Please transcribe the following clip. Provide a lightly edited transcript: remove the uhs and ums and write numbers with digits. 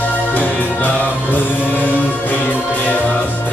Când avânt printre.